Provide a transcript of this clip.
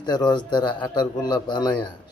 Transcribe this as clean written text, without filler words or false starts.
রস দ্বারা আটার গোল্লা বানায়া।